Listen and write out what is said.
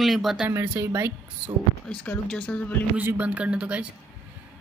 नहीं पता है मेरे से भी बाइक। सो इसका रुक जाओ, सबसे पहले म्यूजिक बंद करने तो गाइस।